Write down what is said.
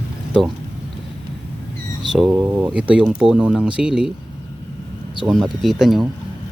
Ito. So ito yung puno ng sili. So kung makikita nyo,